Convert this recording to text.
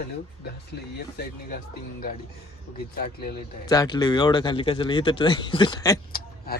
घासले, एक साईडने घासते मग गाडी. Okay, चाटलेलं tyre. चाटलं एवढं खाली कशाला इथं? इथं.